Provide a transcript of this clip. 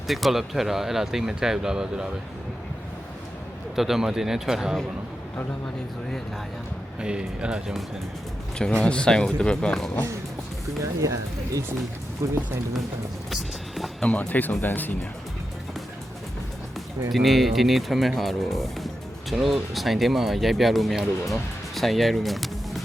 တစ် collab ထွက်တာအဲ့ဒါတိတ်မကြိုက်ဘူးလားပါဆိုတာပဲတော်တော်မာတင်နဲ့ထွက်ထားတာပေါ့နော်။ ဒေါက်တာမာတင်ဆိုရဲလာရမှာ။ အေးအဲ့ဒါကြောင့်ထင်တယ်ကျွန်တော်ကဆိုင်ကိုတပတ်ပတ်မှာပါ။ သူများကြီးက AC ကိုရီဆိုင်တပတ်ပတ်။ အမှထိတ်ဆုံးတန်းစီနေဒီနေ့ထွက်မဲ့ဟာတော့ကျွန်တော်ဆိုင်ထဲမှာရိုက်ပြလို့မရလို့ပေါ့နော်ဆိုင်ရိုက်လို့မရ။